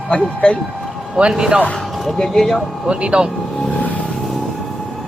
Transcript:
Ay, Kyle. Juan dito. Nagyayayaw. Juan dito.